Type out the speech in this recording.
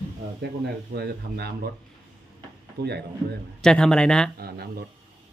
แจ้งคุณนายคุณนายจะทำน้ำรถ ตู้ใหญ่ลงด้วยไหม จะทำอะไรนะ น้ำรถ